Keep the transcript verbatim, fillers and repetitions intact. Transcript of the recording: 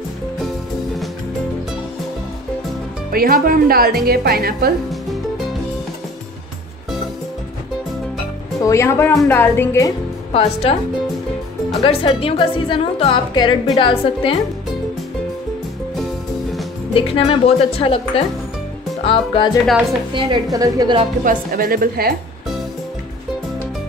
और यहाँ पर हम डाल देंगे पाइनएप्पल। तो यहाँ पर हम डाल देंगे पास्ता। अगर सर्दियों का सीज़न हो तो आप कैरेट भी डाल सकते हैं, दिखने में बहुत अच्छा लगता है। तो आप गाजर डाल सकते हैं रेड कलर की अगर आपके पास अवेलेबल है।